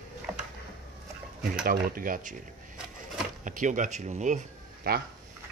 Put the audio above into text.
Onde tá o outro gatilho? Aqui é o gatilho novo, tá?